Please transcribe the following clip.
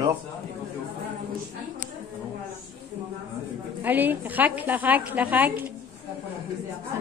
Allez, racle, la racle, la racle.